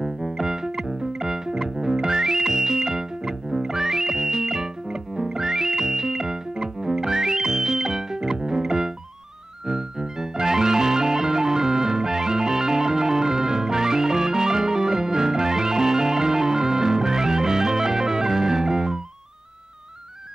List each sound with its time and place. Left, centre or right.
0.0 s music: centre